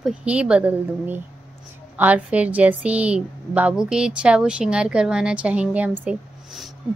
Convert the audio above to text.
ही बदल दूँगी। और फिर जैसी बाबू की इच्छा वो श्रृंगार करवाना चाहेंगे हमसे।